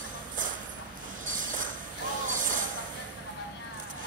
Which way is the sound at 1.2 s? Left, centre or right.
Right.